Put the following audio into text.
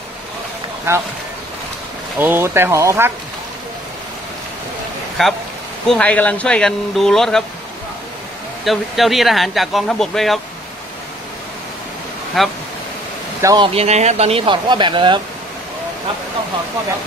ครับ โอ้แต่หอพัก ครับกู้ภัยกำลังช่วยกันดูรถครับ เจ้าที่ทหารจากกองทัพบกด้วยครับ ครับ จะออกยังไงฮะตอนนี้ถอดขั้วแบตเลยครับ ครับต้องถอดขั้วแบต